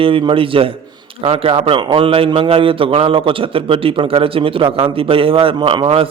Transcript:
એવી મળી જાય, કારણ કે આપણે ઓનલાઈન મંગાવીએ તો ઘણા લોકો છેતરપિંડી પણ કરે છે. મિત્રો, આ કાંતિભાઈ એવા માણસ.